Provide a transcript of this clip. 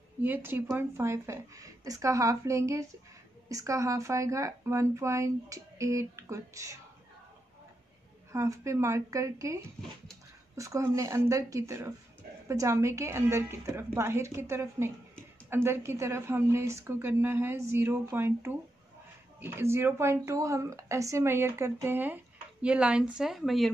ये 3.5 है, इसका हाफ लेंगे, इसका हाफ आएगा 1.8 कुछ। हाफ पे मार्क करके उसको हमने अंदर की तरफ, पजामे के अंदर की तरफ, बाहर की तरफ नहीं, अंदर की तरफ हमने इसको करना है 0.2। 0.2 हम ऐसे मेजर करते हैं, ये लाइन्स हैं मेजर।